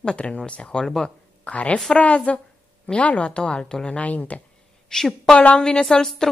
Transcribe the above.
Bătrânul se holbă. Care frază? Mi-a luat-o altul înainte. Și pe ăla îmi vine să-l strâng.